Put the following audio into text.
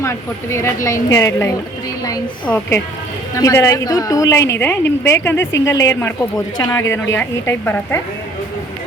ಮಾಡ್ಕೊಡ್ತೀವಿ, ಎರಡು ಲೈನ್. ಎರಡು line. Three lines. Okay, ಈ ಥರ ಇದು ಟೂ ಲೈನ್ ಇದೆ. ನಿಮ್ಗೆ ಬೇಕಂದರೆ ಸಿಂಗಲ್ ಲೇಯರ್ ಮಾಡ್ಕೋಬೋದು. ಚೆನ್ನಾಗಿದೆ ನೋಡಿ, ಈ ಟೈಪ್ ಬರುತ್ತೆ.